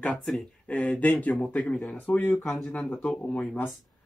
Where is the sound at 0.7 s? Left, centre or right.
Left.